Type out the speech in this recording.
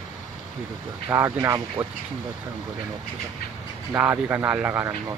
이렇게 자귀나무 꽃이 핀 것처럼 그려놓고서 나비가 날아가는 모습.